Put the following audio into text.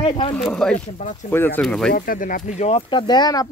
কই যাচ্ছেন ভাই? জবাবটা দেন, আপনি জবাবটা দেন।